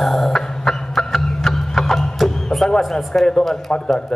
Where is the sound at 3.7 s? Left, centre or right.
Centre.